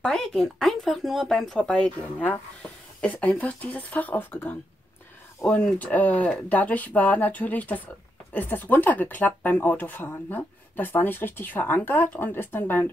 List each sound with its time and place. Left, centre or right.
0.0 s speech: centre
1.6 s speech: centre
5.4 s speech: centre